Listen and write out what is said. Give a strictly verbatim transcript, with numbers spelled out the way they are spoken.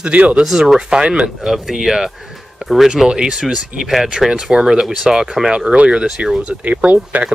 The deal. This is a refinement of the uh, original ASUS Eee Pad Transformer that we saw come out earlier this year. Was it April? Back in